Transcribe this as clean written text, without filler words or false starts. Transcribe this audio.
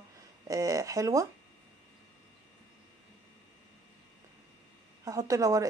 حلوة. هحط لها ورقة.